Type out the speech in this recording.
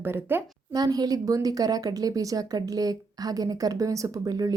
ಬರುತ್ತೆ. ನಾನು ಹೇಳಿದ ಬೂಂದಿ ಖಾರ, ಕಡಲೆ ಬೀಜ, ಕಡಲೆ, ಹಾಗೆಯೇ ಕರ್ಬೇವಿನ ಸೊಪ್ಪು, ಬೆಳ್ಳುಳ್ಳಿ.